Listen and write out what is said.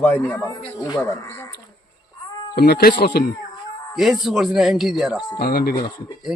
উবাই নিয়ে বার করছে, উবাই বার করছে। আপনি কেস করছেন? কেস করছি না, এন্ট্রি দিয়া রাখছি। থানা দিতে রাখছেন।